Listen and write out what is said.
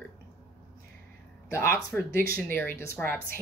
The Oxford Dictionary describes